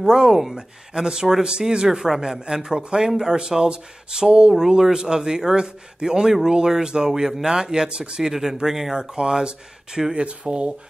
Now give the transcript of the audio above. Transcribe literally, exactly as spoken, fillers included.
Rome and the sword of Caesar from him, and proclaimed ourselves sole rulers of the earth, the only rulers, though we have not yet succeeded in bringing our cause to its full